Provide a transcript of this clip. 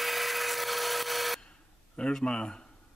There's my